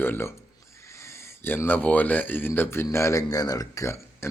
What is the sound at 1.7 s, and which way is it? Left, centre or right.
Speech, left.